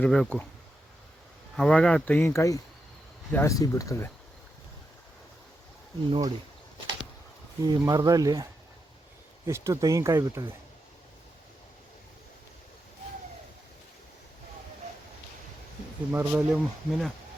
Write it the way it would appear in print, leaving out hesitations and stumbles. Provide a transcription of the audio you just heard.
ಇರಬೇಕು. ಆವಾಗ ತೆಂಗಿನಕಾಯಿ ಜಾಸ್ತಿ ಬಿಡ್ತದೆ. ನೋಡಿ, ಈ ಮರದಲ್ಲಿ ಎಷ್ಟು ತೆಂಗಿನಕಾಯಿ ಬಿಟ್ಟದೆ. ಈ ಮರದಲ್ಲಿ.